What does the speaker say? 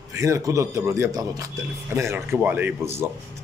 فهنا القدرة التبريديه بتاعته تختلف. أنا هركبه على إيه بالظبط؟